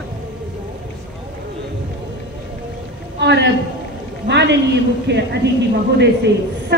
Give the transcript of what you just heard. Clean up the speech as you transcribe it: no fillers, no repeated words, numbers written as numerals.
और अब माननीय मुख्य अतिथि महोदय से।